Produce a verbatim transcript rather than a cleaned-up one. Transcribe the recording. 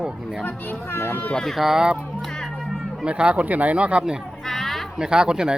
แหนมแหนมสวัสดีครับ แม่ค้าคนที่ไหนเนาะครับนี่ แม่ค้าคนที่ไหน